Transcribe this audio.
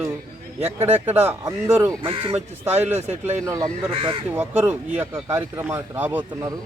ఎక్కడెక్కడ అందరూ మంచి మంచి స్థాయిలో సెటిల్ అయిన వాళ్ళందరూ ప్రతి ఒక్కరూ ఈ యొక్క కార్యక్రమానికి రాబోతున్నారు.